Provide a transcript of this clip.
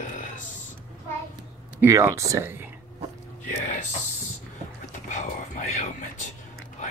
Yes. You don't say. Yes. With the power of my helmet, I